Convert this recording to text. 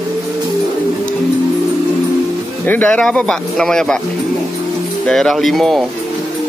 Ini daerah apa Pak namanya Pak? Daerah Limo.